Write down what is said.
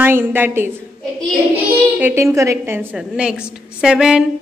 9, that is 18. 18 correct answer. Next 7.